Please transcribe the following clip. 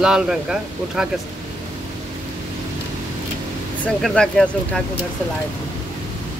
लाल रंग का उठा के शंकर दा के यहाँ से उठा के उधर से लाए थे।